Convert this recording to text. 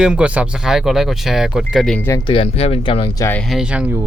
ลืมกด Subscribe กดไลค์กดแชร์กดกระดิ่งแจ้งเตือนเพื่อเป็นกำลังใจให้ช่างยู